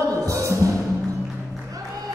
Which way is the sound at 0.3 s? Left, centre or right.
Right.